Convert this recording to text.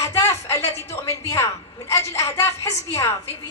الأهداف التي تؤمن بها، من أجل أهداف حزبها في.